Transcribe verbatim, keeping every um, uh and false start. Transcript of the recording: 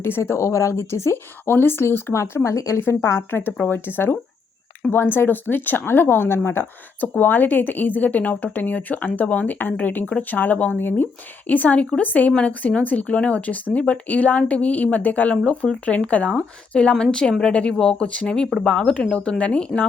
అయితే ఓవరాల్గా ఇచ్చేసి ఓన్లీ స్లీవ్స్కి మాత్రం మళ్ళీ ఎలిఫెంట్ ప్యాటర్న్ అయితే ప్రొవైడ్ చేశారు. వన్ సైడ్ వస్తుంది, చాలా బాగుందన్నమాట. సో క్వాలిటీ అయితే ఈజీగా ten out of ten ఇవ్వచ్చు, అంత బాగుంది. అండ్ రేటింగ్ కూడా చాలా బాగుంది అండి. ఈ సారీ కూడా సేమ్ మనకు సినోన్ సిల్క్లోనే వచ్చేస్తుంది. బట్ ఇలాంటివి ఈ మధ్యకాలంలో ఫుల్ ట్రెండ్ కదా. సో ఇలా మంచి ఎంబ్రాయిడరీ వర్క్ వచ్చినవి ఇప్పుడు బాగా ట్రెండ్ అవుతుందని నా.